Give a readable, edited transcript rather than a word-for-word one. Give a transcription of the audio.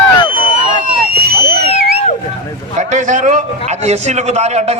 కట్టేశారు. అది ఎస్సీలకు దారి అడ్డంగా.